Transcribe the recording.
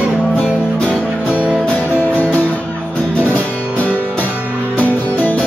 (no speech)